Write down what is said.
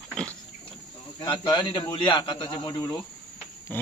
Katonyo ni dak buliah, kato jemo dulu.